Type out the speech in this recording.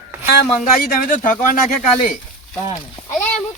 આ મંગાજી, તમે તો થકવા નાખે કાલે. અલે હું.